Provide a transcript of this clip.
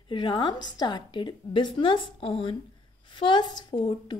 Ram started business on 1/4.